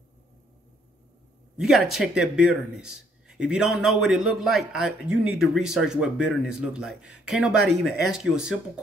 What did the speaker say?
You got to check that bitterness. If you don't know what it looked like, you need to research what bitterness looked like. Can't nobody even ask you a simple